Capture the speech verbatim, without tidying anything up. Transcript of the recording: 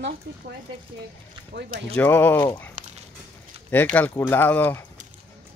Pronóstico es de que hoy va a llover. Yo he calculado.